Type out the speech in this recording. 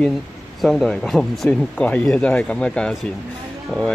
相對嚟講唔算貴嘅，真係咁嘅價錢。